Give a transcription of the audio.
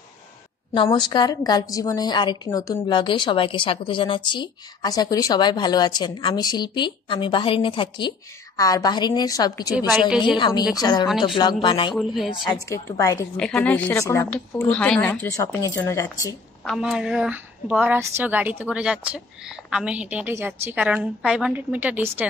নমস্কার, গাল্ফ জীবনে আরেকটি নতুন ব্লগে সবাইকে স্বাগত জানাচ্ছি। আশা করি সবাই ভালো আছেন। আমি শিল্পী, আমি বাহরিনে থাকি আর বাহরিনের সবকিছু বিষয় নিয়ে আমি সাধারণত ব্লগ বানাই। আজকে একটু বাইরে ঘুরতে এখানে সেরকম একটা ফুল হয় না, অ্যাকচুয়ালি শপিং এর জন্য যাচ্ছি। আমার বর আসছে, গাড়িতে করে যাচ্ছে, আমি হেঁটে হেঁটে যাচ্ছি, কারণ 500 মিটার ডিস্টেন্স।